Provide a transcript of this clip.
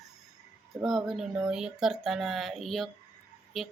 तर भाऊ बहिणींनो, एक करताना एक एक.